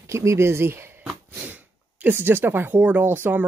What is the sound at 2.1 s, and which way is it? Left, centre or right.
Speech, right.